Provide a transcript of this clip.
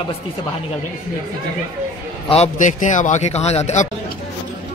बस्ती से बाहर निकल रहे हैं, इसमें एक सिटी है। आप देखते हैं अब आगे कहाँ जाते हैं। अब।